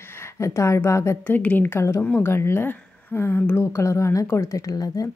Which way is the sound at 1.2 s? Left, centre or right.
Left.